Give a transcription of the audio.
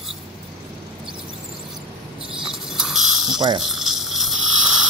Không quay à?